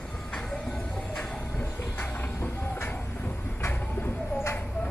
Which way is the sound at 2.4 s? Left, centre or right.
Left.